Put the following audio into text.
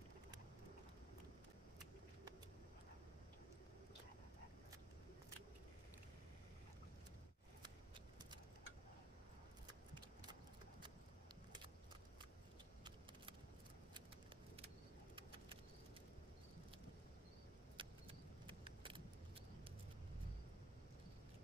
(no speech)